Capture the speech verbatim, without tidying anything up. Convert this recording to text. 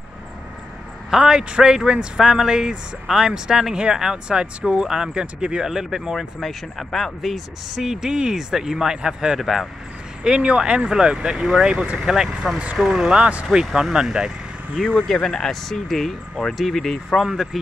Hi Tradewinds families, I'm standing here outside school and I'm going to give you a little bit more information about these C Ds that you might have heard about. In your envelope that you were able to collect from school last week on Monday, you were given a C D or a D V D from the P